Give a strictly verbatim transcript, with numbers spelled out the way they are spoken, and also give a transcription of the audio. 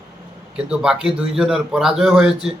কিন্তু বাকি দুইজনের পরাজয় হয়েছে।